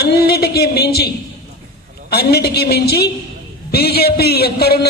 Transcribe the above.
అన్నిటికీ మించి బీజేపీ ఎక్కడున్న.